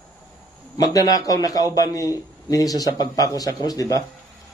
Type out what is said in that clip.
Magnanakaw na kauban ni Jesus sa pagpako sa krus, di ba?